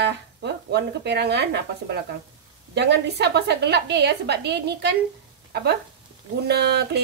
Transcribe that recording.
Apa warna keperangan, apa sebelah belakang. Jangan risau pasal gelap dia ya, sebab dia ni kan apa guna.